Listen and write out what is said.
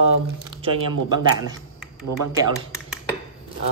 Cho anh em một băng đạn này, một băng kẹo này.